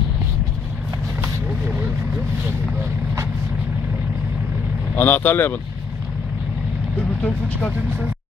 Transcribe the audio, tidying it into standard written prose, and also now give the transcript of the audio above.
Anahtarla yapın. Öbür tarafını çıkartabilirseniz.